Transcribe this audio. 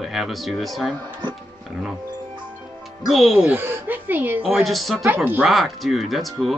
It have us do this time? I don't know. Whoa! That thing is. Oh, I just sucked up a rock, dude. That's cool.